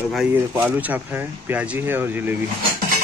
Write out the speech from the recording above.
और भाई ये देखो आलू चाप है, प्याजी है और जलेबी है।